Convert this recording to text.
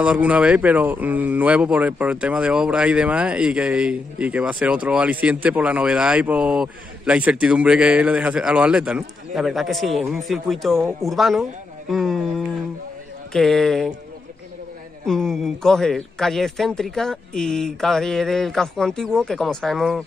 Alguna vez, pero nuevo por el tema de obras y demás, y que va a ser otro aliciente por la novedad y por la incertidumbre que le deja a los atletas, ¿no? La verdad que sí, es un circuito urbano que coge calles céntricas y calles del casco antiguo, que como sabemos.